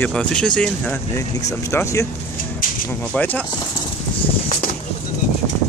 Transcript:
Hier ein paar Fische sehen. Ja, nee, nichts am Start hier. Machen wir weiter.